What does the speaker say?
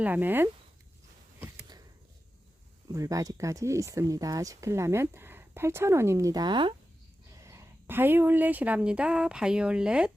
라멘 물바지까지 있습니다. 시클라멘 8,000원입니다. 바이올렛이랍니다. 바이올렛.